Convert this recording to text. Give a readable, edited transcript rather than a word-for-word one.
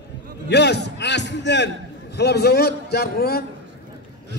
Yoz Asliddin Xlobzavod Jarqo'rg'on.